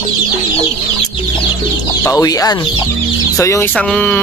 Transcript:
Pauwian. So yung isang